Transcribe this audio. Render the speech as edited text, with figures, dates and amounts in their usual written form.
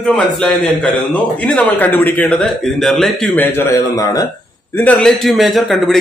നിങ്ങൾക്ക് മനസ്സിലായെന്ന് ഞാൻ കരുതുന്നു. ഇനി നമ്മൾ കണ്ടുപിടിക്കേണ്ടത് ഇതിന്റെ റിലേറ്റീവ് മേജർ ഏതെന്നാണ്. ഇതിന്റെ റിലേറ്റീവ് മേജർ കണ്ടുപിടിക്കാൻ